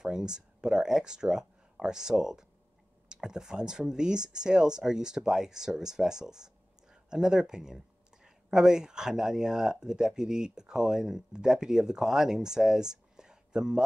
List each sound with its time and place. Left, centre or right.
0.0 s speech: centre